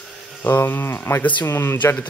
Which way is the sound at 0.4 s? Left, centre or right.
Left.